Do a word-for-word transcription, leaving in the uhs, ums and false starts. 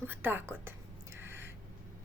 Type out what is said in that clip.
Вот так вот.